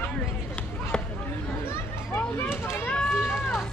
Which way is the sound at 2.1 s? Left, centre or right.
Left.